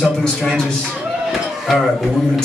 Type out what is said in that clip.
Helping Strangers. All right, well, we're going to.